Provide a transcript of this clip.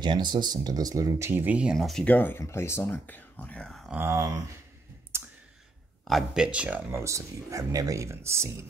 Genesis into this little TV, and off you go. You can play Sonic on here. I betcha most of you have never even seen